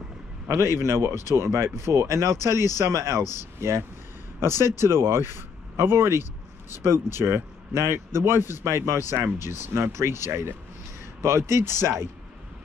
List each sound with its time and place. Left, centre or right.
0.5 s speech: right
2.9 s speech: right
4.4 s a man's voice: right
8.6 s a man's voice: right